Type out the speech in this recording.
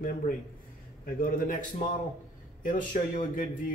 Membrane. I go to the next model, it'll show you a good view.